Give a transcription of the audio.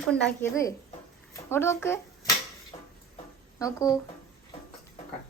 ഉണ്ടാക്കിയത്. അങ്ങോട്ട് നോക്ക്, നോക്കൂ.